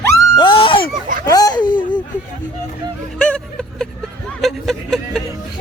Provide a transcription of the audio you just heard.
เฮ้ยเฮ้ย